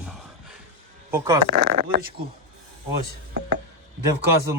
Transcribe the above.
Показую табличку. Ось, де вказано.